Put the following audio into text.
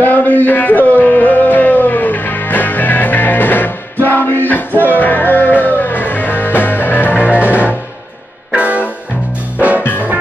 Down to your toe. Down to your toe.